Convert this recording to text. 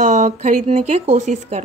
खरीदने के कोशिश करो।